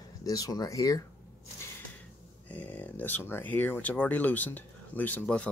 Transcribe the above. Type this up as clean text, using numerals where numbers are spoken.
This one right here and this one right here, which I've already loosened both of